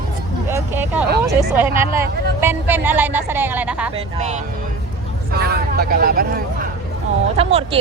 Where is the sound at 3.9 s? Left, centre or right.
Centre.